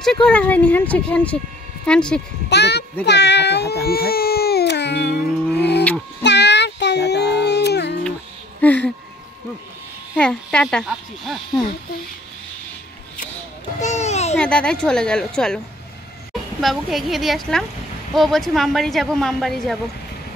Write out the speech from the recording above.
করা হয়নি। Handshake, handshake, handshake. হ্যাঁ টাটা। হ্যাঁ দাদাই চলে গেল, চলো। বাবুকে এগিয়ে দিয়ে আসলাম। ও বলছে মামবাড়ি যাবো, মামবাড়ি যাবো।